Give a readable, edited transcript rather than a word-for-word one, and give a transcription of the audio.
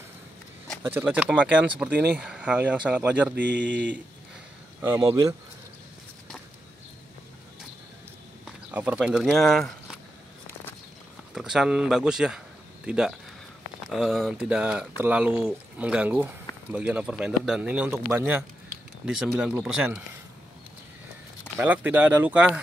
Lecet-lecet pemakaian seperti ini hal yang sangat wajar di mobil. Over fendernya terkesan bagus ya, tidak terlalu mengganggu bagian over fender. Dan ini untuk bannya di 90%. Pelek tidak ada luka.